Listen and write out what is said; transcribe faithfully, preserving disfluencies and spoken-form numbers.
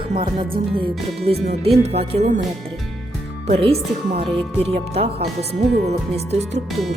Хмар над землею приблизно один-два кілометри. Перисті хмари, як пір'я птаха або смуги волокнистої структури.